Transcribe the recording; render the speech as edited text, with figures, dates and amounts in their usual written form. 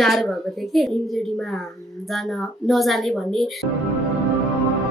गाह्रो भएको थियो कि इन्जुरीमा जान नजाने भन्ने।